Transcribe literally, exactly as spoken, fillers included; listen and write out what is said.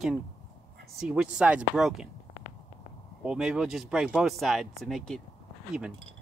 Can see which side's broken. Or maybe we'll just break both sides to make it even.